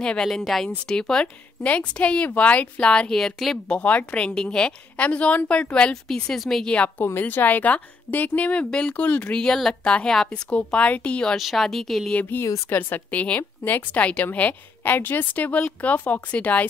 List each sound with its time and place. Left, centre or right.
0.0 s a woman's voice: centre
0.3 s a woman's voice: centre
3.6 s a woman's voice: centre
7.1 s a woman's voice: left
9.3 s a woman's voice: centre
11.3 s speech: centre
12.3 s a woman's voice: left